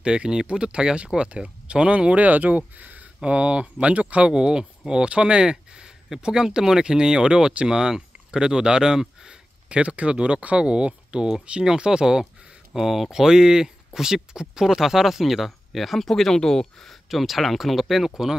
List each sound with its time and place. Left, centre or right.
0.0 s speech: centre
4.3 s speech: centre